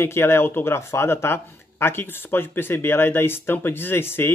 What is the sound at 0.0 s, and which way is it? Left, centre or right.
Speech, left.